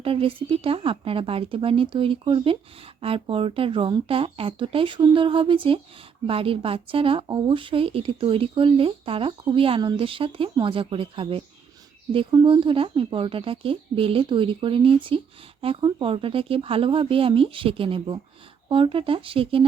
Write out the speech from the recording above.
রেসিপিটা আপনারা বাড়িতে বানিয়ে তৈরি করবেন, আর পরোটার রঙটা এতটাই সুন্দর হবে যে বাড়ির বাচ্চারা অবশ্যই এটি তৈরি করলে তারা খুবই আনন্দের সাথে মজা করে খাবে। দেখুন বন্ধুরা, আমি পরোটাটাকে বেলে তৈরি করে নিয়েছি। এখন পরোটাটাকে ভালোভাবে আমি সেঁকে নেব। পরোটাটা সেঁকে।